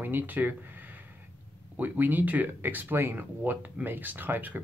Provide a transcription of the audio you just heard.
We need to explain what makes TypeScript.